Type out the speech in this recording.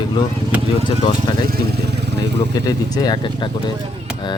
এগুলো বিক্রি হচ্ছে 10 টাকায় তিনটে, মানে এগুলো কেটে দিচ্ছে এক একটা করে।